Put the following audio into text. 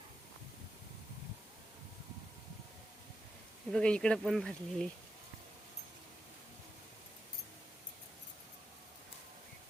हे बघा, इकडं पण भरलेली.